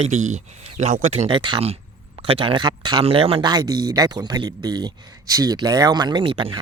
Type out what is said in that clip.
ดี เราก็ถึงได้ทำเข้าใจไหมครับทำแล้วมันได้ดีได้ผลผลิตดี ฉีดแล้วมันไม่มีปัญหา